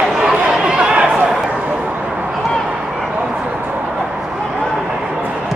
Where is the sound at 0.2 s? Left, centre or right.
Centre.